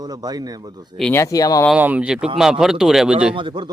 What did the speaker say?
ઓલા ભાઈને બધું છે. એ ત્યાંથી આમાં આમાં જે ટૂંકમાં ફરતું રહે બધું. તળાવમાંથી ફરતું.